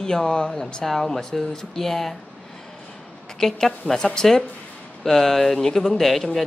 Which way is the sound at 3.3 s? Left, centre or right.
Centre.